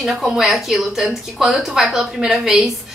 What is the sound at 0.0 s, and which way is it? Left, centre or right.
A woman's voice, centre.